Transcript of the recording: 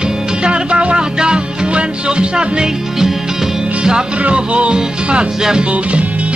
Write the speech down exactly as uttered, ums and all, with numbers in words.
Darba waħda Wenzu Fsadni sab ruħu f'Ħaż-Żebbuġ.